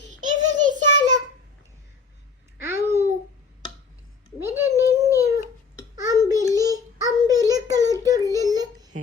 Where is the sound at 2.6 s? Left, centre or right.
Centre.